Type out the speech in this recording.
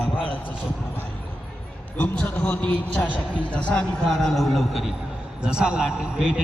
आभाळाचं स्वप्न पाहिलं. धुमसत होती इच्छाशक्ती, जसा निखारा लवलव करी, जसा लाट भेट.